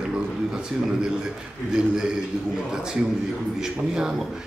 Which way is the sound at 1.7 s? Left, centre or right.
Centre.